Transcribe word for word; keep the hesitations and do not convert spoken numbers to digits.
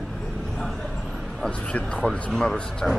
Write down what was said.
غتمشي تدخل تما باش تعمل.